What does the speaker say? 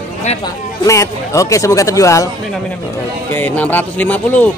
Net, Pak. Net. Oke, semoga terjual. Amin, amin, amin. Oke, 650.